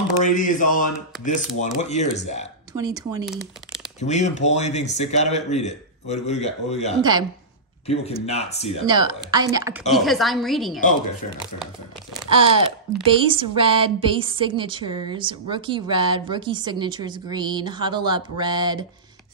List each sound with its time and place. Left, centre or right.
0.2 s speech: left
2.7 s a woman's voice: centre
4.0 s speech: left
7.0 s a woman's voice: centre
7.8 s speech: left
8.8 s a woman's voice: centre
12.3 s a woman's voice: centre